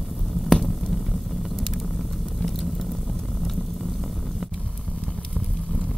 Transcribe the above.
(no speech)